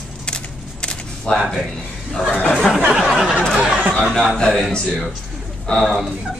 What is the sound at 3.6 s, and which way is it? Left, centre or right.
Chatter, right.